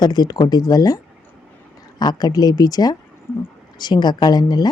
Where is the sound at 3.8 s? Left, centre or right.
Left.